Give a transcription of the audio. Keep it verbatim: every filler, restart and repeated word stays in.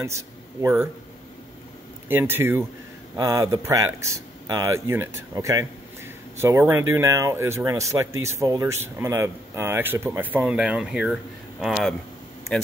Were into uh, the Pratix uh, unit, okay? So what we're gonna do now is we're gonna select these folders. I'm gonna uh, actually put my phone down here um, and